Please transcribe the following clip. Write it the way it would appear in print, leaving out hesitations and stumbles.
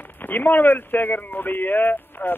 Emmanuel சேகரனுடைய